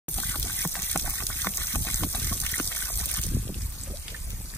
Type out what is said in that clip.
(no speech)